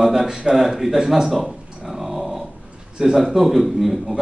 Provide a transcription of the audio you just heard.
私からいたしますと、政策当局におか